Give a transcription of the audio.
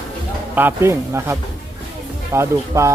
ปลาปิ้งนะครับ ปลาดุกปลา